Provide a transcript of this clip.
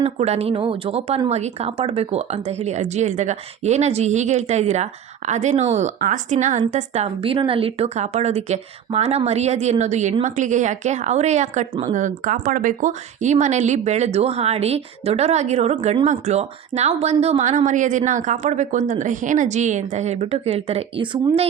ಕೂಡ ನೀನು ಜೋಪಾನವಾಗಿ ಕಾಪಾಡಬೇಕು ಅಂತ ಹೇಳಿ ಅಜ್ಜಿ ಹೇಳಿದಾಗ, ಏನಜ್ಜಿ ಹೀಗೆ ಹೇಳ್ತಾ ಇದ್ದೀರಾ? ಅದೇನು ಆಸ್ತಿನ ಅಂತಸ್ತ ಬೀರುನಲ್ಲಿಟ್ಟು ಕಾಪಾಡೋದಕ್ಕೆ? ಮಾನ ಮರ್ಯಾದೆ ಅನ್ನೋದು ಹೆಣ್ಮಕ್ಳಿಗೆ ಯಾಕೆ? ಅವರೇ ಯಾಕೆ ಕಾಪಾಡಬೇಕು? ಈ ಮನೆಯಲ್ಲಿ ಬೆಳೆದು ಆಡಿ ದೊಡ್ಡವರಾಗಿರೋರು ಗಂಡು ಮಕ್ಕಳು, ನಾವು ಬಂದು ಮಾನ ಮರ್ಯಾದೆನ ಕಾಪಾಡಬೇಕು ಅಂತಂದರೆ ಏನಜ್ಜಿ ಅಂತ ಹೇಳ್ಬಿಟ್ಟು ಕೇಳ್ತಾರೆ. ಈ ಸುಮ್ಮನೆ.